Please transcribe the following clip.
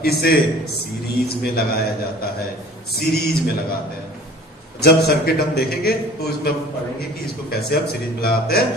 इसे सीरीज में लगाया जाता है, सीरीज में लगाते हैं। जब सर्किट हम देखेंगे तो इसमें हम पढ़ेंगे कि इसको कैसे हम सीरीज में लगाते हैं।